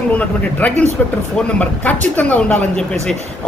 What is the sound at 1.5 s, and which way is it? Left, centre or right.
A man's voice, left.